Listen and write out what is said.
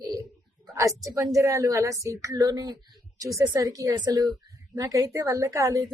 అస్థిపంజరాలు అలా సీట్లలోనే చూసేసరికి అసలు నాకైతే వల్ల కాలేదు.